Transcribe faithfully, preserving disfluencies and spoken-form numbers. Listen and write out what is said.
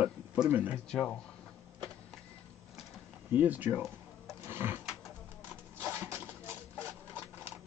Put him in there. He's Joe. He is Joe.